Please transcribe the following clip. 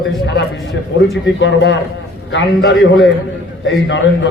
সারা বিশ্বে পরিচিতি করবার কান্ডারি হলেন এই নরেন্দ্র।